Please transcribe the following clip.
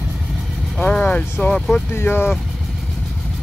All right, so I put the